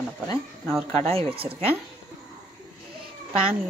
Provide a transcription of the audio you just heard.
பண்ண போகிறேன். நான் ஒரு கடாய் வச்சுருக்கேன். பேனில்.